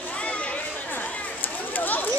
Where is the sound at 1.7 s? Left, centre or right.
Left.